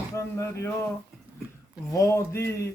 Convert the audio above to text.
Surxondaryo, vodiy.